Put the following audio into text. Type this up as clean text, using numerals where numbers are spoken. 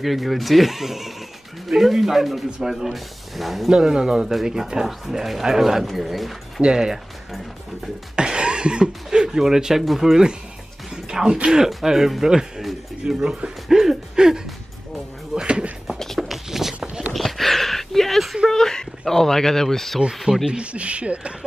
Gonna give it to you. They gave me 9 nuggets, by the way. 9? No. They gave 10. Yeah, I here, right? Yeah. Alright, we're good. You want to check before we leave? Count. Alright, bro. See you, bro. Oh my lord. Yes, bro. Oh my god, that was so funny. You piece of shit.